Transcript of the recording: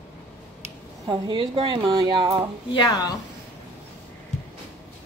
So here's Grandma, y'all. Y'all.